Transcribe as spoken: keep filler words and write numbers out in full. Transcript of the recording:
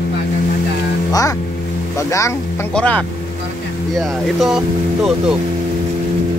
Ah, bagang tengkorak. Iya, itu tuh tuh.